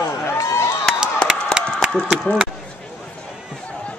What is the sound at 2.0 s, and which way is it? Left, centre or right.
Speech, centre.